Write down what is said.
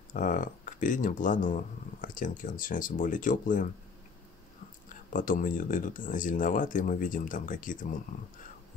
А к переднему плану оттенки начинаются более теплые, потом идут зеленоватые, мы видим там какие-то.